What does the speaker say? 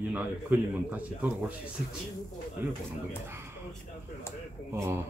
그님은 다시 돌아올 수 있을지를 보는 겁니다.